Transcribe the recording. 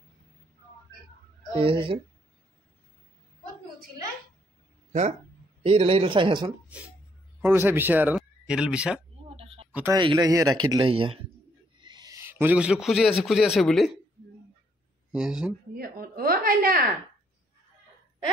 এই চাচোন। হা, এইডাল চাই আহাচোন, সৰু চাই বিচা আৰু এইডাল বিচা গোটাই এইগিলা সি ৰাখি দিলে। ইয়া মই যে কৈছিলোঁ খুজি আছে, খুজি আছে বুলি। অ' কাইনা।